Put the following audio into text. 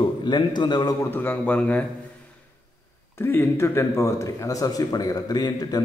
Length வந்து எவ்வளோ கொடுத்துருக்காங்க பாருங்கள், 3 into 10 power 3. அதை சப்ஸ்டியூட் பண்ணிக்கிறேன். 3 into 10.